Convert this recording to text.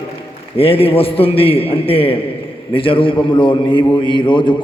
ఏది వస్తుంది అంటే నిజ రూపంలో నీవు ఈరోజు.